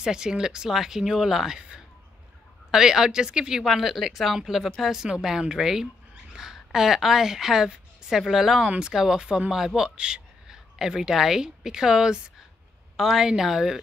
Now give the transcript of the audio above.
Setting looks like in your life. I mean, I'll just give you one little example of a personal boundary. I have several alarms go off on my watch every day because I know